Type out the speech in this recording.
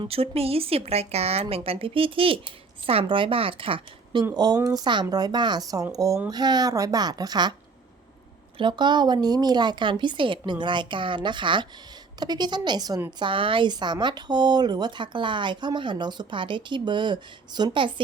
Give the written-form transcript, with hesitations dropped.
ชุดมี 20 รายการแบ่งปันพี่ๆที่ 300 บาทค่ะ 1 องค์ 300 บาท 2 องค์ 500 บาทนะคะ แล้วก็วันนี้มีรายการพิเศษ 1 รายการนะคะ ถ้าพี่ๆท่านไหนสนใจสามารถโทรหรือว่าทักไลน์เข้ามาหาน้องสุภาได้ที่เบอร์ 084